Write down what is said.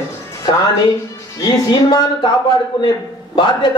కానీ ఈ సినిమాను కాపాడుకునే బాధ్యత.